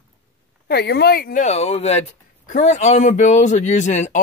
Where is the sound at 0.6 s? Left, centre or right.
Left.